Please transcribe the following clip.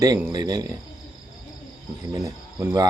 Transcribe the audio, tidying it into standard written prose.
เด้งเลยเนี่ย เห็นไหมเนี่ยมันว่า